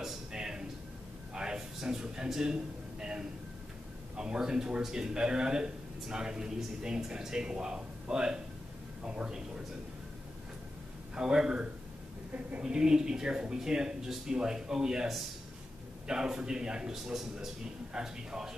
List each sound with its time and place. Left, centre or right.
0.0 s a sound: centre
4.2 s a man's voice: centre
11.1 s speech: centre